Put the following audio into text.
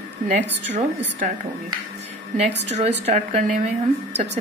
Next row start होगी। Next row start करने में हम सबसे